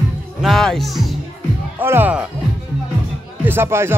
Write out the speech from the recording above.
Nice. Hola. Et ça passe.